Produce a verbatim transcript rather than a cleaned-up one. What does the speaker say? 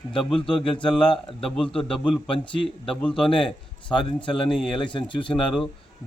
డబ్బులతో గెలిచల్లా, డబ్బులతో డబ్బులు పంచి డబ్బులతోనే సాధించాలని ఈ ఎలక్షన్ చూసినారు.